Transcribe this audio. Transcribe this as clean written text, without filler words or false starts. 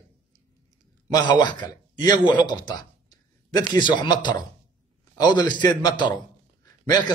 Maaha wax kale. Iyagu wax u qabtaa, dadkiisa wax ma taro, Awdal State ma taro meel.